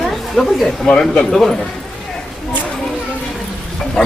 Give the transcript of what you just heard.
అమ్మా రండి తల్లి.